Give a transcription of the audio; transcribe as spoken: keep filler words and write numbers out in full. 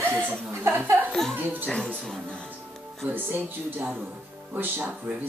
Kids in your life and give to those who are not. Go to st jude dot org or shop wherever.